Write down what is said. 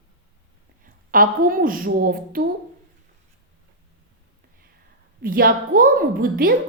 А кому жовту? В якому будинку